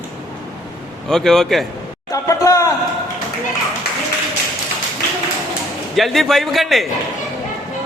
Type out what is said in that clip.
Okay okay, తప్పట్లా జల్దీ 5 కండి.